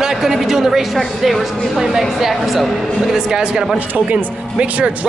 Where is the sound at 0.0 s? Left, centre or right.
Centre.